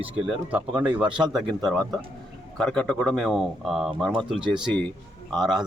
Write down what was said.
తీసుకెళ్లారు. తప్పకుండా ఈ వర్షాలు తగ్గిన తర్వాత కరకట్ట కూడా మేము మరమ్మతులు చేసి ఆ రహదారి.